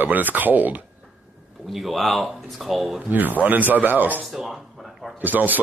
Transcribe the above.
When it's cold. But when you go out, it's cold. You just run inside the house. Still on when I parked. Just don't.